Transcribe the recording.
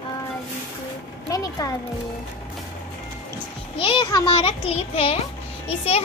और मैं निकाल रही हूँ। ये हमारा क्लिप है, इसे।